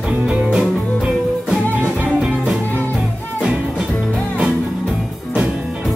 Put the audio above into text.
Ooh, yeah, yeah, yeah, yeah, yeah.